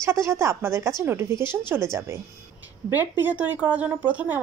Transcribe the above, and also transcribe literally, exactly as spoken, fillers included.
সাথে সাথে আপনাদের কাছে নোটিফিকেশন চলে যাবে। ব্রেড পিৎজা তৈরি করার জন্য প্রথমে।